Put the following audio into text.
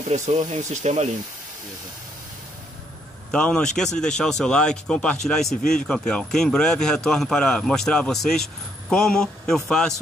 Compressor em um sistema limpo. Então não esqueça de deixar o seu like, compartilhar esse vídeo, campeão, que em breve retorno para mostrar a vocês como eu faço.